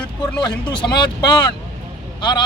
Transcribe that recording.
સિદ્ધપુરનો હિન્દુ સમાજ પણ આ.